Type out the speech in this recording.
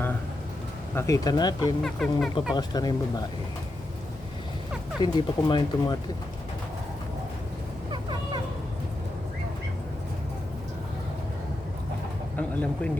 Makita natin kung magpapakasta na yung babae. Kasi hindi pa kumain tumate. Ang alam ko hindi.